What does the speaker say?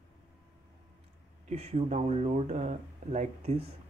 If you download like this,